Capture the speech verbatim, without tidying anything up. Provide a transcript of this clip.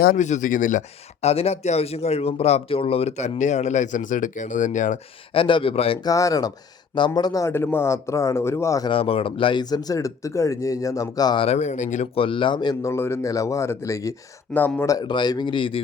ഞാൻ വിശ്വസിക്കുന്നില്ല. അതിന് അത്യാവശ്യം കഴിവും പ്രാപ്തിയുള്ളവർ തന്നെയാണ് ലൈസൻസ് എടുക്കേണ്ടത് തന്നെയാണ് എൻ്റെ അഭിപ്രായം. കാരണം നമ്മുടെ നാട്ടിൽ മാത്രമാണ് ഒരു വാഹനാപകടം ലൈസൻസ് എടുത്തു കഴിഞ്ഞ് കഴിഞ്ഞാൽ നമുക്ക് ആരെ വേണമെങ്കിലും കൊല്ലാം എന്നുള്ളൊരു നിലവാരത്തിലേക്ക് നമ്മുടെ ഡ്രൈവിംഗ് രീതി.